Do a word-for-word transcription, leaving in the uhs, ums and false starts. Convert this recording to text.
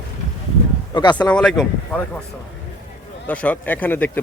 ওকে, আসসালামু আলাইকুম। ওয়ালাইকুম আসসালাম। দর্শক, এখানে দেখতে।